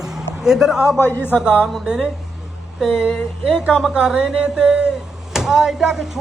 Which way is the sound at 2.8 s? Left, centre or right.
Centre.